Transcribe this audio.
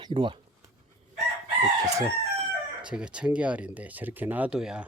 이리 와. 이렇게 해서 제가 청계알인데 저렇게 놔둬야.